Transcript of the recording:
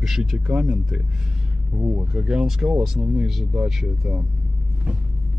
Пишите комменты. Вот, как я вам сказал, основные задачи — это